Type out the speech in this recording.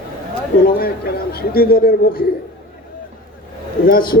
ওলামায়ে কেরাম সুধীজনের মুখে যা।